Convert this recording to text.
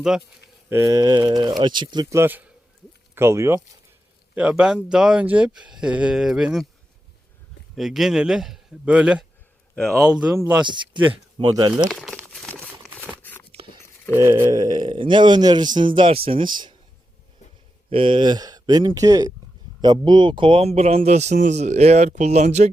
Açıklıklar kalıyor. Ya ben daha önce hep benim geneli böyle aldığım lastikli modeller. Ne önerirsiniz derseniz benimki ya bu kovan brandasınız eğer kullanacak.